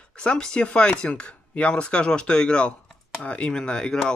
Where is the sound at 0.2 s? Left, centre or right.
Centre.